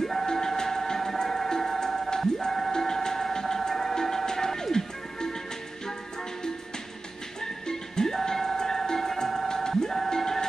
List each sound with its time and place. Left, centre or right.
0.0 s music: centre
2.0 s a sound: centre
3.9 s music: centre
7.4 s music: centre
9.5 s music: centre